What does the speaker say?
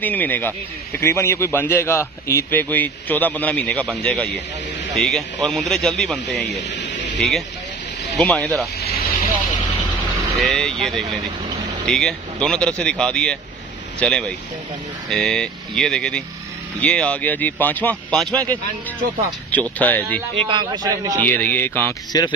3 महीने का तकरीबन ये कोई बन जाएगा। ईद पे कोई 14-15 महीने का बन जाएगा ये, ठीक है। और मुंदरे जल्दी बनते हैं ये, ठीक है। घुमाएं ज़रा, ये देख लें जी, ठीक है। दोनों तरफ से दिखा दी है। चलें भाई, ये देखे जी, ये आ गया जी पांचवा, पांचवा है कि चौथा? चौथा है जी। एक आंख में सिर्फ। ये देखिए, एक आंख सिर्फ।